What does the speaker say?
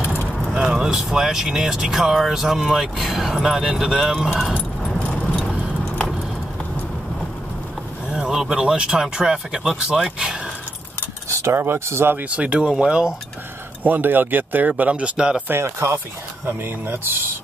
Oh, those flashy, nasty cars, I'm like not into them. Yeah, a little bit of lunchtime traffic, it looks like. Starbucks is obviously doing well. One day I'll get there, but I'm just not a fan of coffee. I mean, that's